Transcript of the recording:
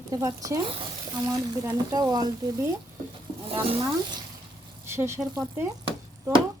দেখতে পাচ্ছেন আমার বিরিয়ানিটা অলরেডি রান্না শেষের পথে। তো।